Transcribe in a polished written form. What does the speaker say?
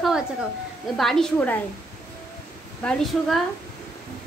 खाओ, अच्छा खाओ। बारिश हो रहा है, बारिश होगा।